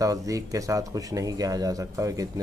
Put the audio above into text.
तस्दीक के साथ कुछ नहीं कहा जा सकता कि कितने।